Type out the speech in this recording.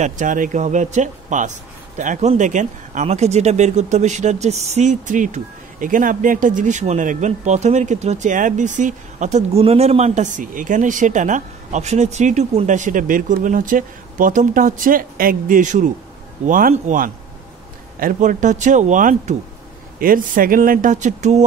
4, 4 একে হবে হচ্ছে 5। তো এখন দেখেন আমাকে যেটা বের করতে হবে সেটা হচ্ছে C32। এখানে আপনি একটা জিনিস মনে রাখবেন, প্রথমের ক্ষেত্রে হচ্ছে ABC অর্থাৎ গুণনের মানটা সি, এখানে সেটা না, অপশনে 32 কোনটা সেটা বের করবেন হচ্ছে প্রথমটা হচ্ছে 1 দিয়ে শুরু 1 1, এরপরটা হচ্ছে 1 2, এর সেকেন্ড লাইনটা হচ্ছে 2।